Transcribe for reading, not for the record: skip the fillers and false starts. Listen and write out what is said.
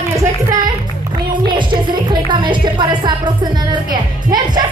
Řekne, oni umějí ještě zrychlit, tam ještě 50% energie.